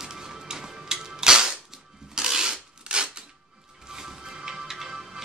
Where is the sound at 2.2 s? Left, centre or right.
Right.